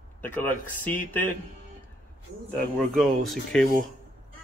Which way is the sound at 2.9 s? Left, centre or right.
Centre.